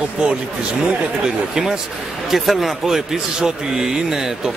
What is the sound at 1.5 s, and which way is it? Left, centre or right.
Speech, centre.